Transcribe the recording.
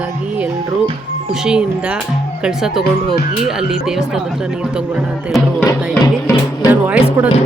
ಹಾಗಾಗಿ ಎಲ್ಲರೂ ಖುಷಿಯಿಂದ ಕಳಸ ತೊಗೊಂಡು ಹೋಗಿ ಅಲ್ಲಿ ದೇವಸ್ಥಾನದ ಹತ್ರ ನೀರು ತೊಗೊಳ್ಳೋಣ ಅಂತ ಎಲ್ಲರೂ ಹೋಗ್ತಾ ಇದ್ವಿ. ನಾನು ವಾಯ್ಸ್ ಕೊಡೋದಕ್ಕೆ.